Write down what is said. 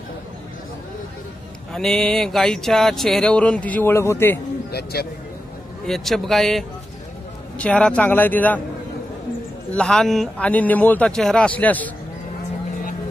आणि गाईच्या चेहऱ्यावरून तिची ओळख होते. HF गाय आहे. चेहरा चांगला आहे तिचा. लहान आणि निमोलता चेहरा असल्यास.